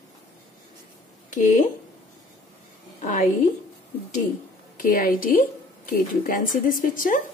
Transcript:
K I D, K I D, kid. You can see this picture.